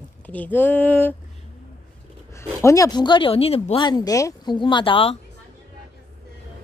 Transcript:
그리고 언니야, 분갈이 언니는 뭐 하는데? 궁금하다.